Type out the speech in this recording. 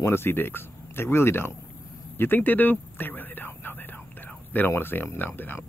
Want to see dicks. They really don't. You think they do? They really don't. No, they don't. They don't. They don't want to see them. No, they don't.